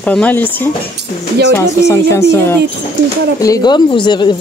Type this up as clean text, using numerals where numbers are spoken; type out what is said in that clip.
Pas mal ici. Il y a 75. Des trucs comme ça, là. Les gommes, vous